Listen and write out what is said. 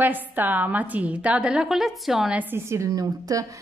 Questa matita della collezione Cecil Nut.